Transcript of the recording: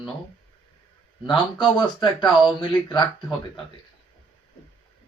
নামকা অবস্থা একটা আওয়ামী লীগ রাখতে হবে তাদের।